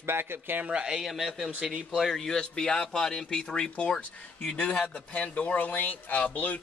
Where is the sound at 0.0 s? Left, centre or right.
Right.